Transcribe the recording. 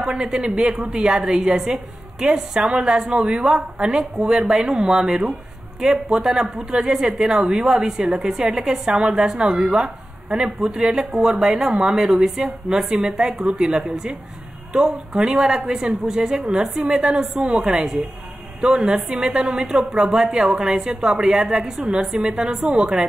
આપણને તેની બે કૃતિ યાદ રહી જશે કે શામળદાસનો વિવાહ અને કુંવરબાઈનું મામેરું, કે પોતાના પુત્ર જે છે તેના વિવાહ વિશે લખે છે, એટલે કે શામળદાસના વિવાહ અને પુત્રી એટલે કુંવરબાઈના મામેરું વિશે નરસિંહ મહેતાએ કૃતિ લખેલ છે. તો ઘણીવાર આ ક્વેશ્ચન પૂછે છે કે નરસિંહ મહેતાનું શું વખણાય છે? તો નરસિંહ મહેતાનું મિત્રો પ્રભાતિયા વખણાય છે. તો આપણે યાદ રાખીશું નરસિંહ મહેતાનું શું વખણાય.